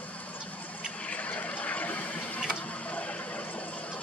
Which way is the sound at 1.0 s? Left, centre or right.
Left.